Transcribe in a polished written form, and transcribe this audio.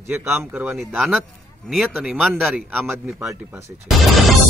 જે કામ કરવાની દાનત, નિયત અને ઈમાનદારી આમ આદમી પાર્ટી પાસે છે.